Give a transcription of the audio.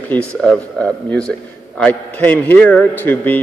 Piece of music. I came here to be